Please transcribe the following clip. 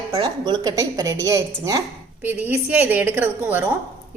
பழ கொழுக்கட்டை இப்போ ரெடி ஆயிடுச்சுங்க. இப்போ இது ஈஸியாக இதை எடுக்கிறதுக்கும் வரும்.